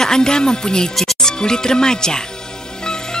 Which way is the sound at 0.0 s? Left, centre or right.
Centre.